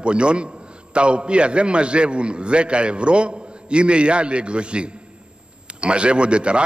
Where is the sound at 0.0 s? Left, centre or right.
Right.